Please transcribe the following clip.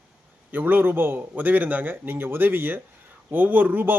எவ்வளோ ரூபா உதவி இருந்தாங்க. நீங்கள் உதவிய ஒவ்வொரு ரூபா.